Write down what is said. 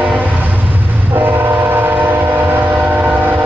(no speech)